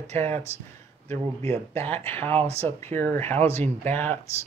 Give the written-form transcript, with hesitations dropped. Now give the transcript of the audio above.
Habitats. There will be a bat house up here housing bats.